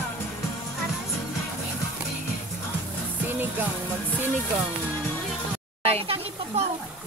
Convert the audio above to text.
Sinigang, magsinigang. Ay.